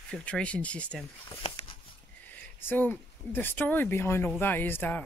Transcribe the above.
Filtration system. So the story behind all that is that